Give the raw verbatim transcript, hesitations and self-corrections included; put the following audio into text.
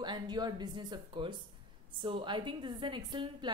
And your business, of course. So I think this is an excellent platform.